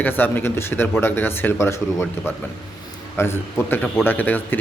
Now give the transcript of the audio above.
কাছে আপনি কিন্তু শীতের প্রোডাক্ট দেখা সেল করা শুরু করতে পারবেন। আর প্রত্যেকটা প্রোডাক্টে দেখা।